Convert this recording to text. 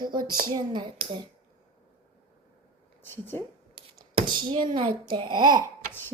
그거 지은 날 때. 지진? 지은 날 때.